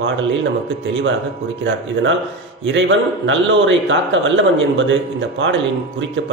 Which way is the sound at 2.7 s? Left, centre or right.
Right.